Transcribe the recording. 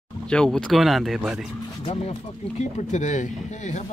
Joe, what's going on there, buddy? Got me a fucking keeper today. Hey, how about